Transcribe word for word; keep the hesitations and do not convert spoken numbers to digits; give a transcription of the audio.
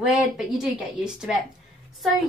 Weird, but you do get used to it. So.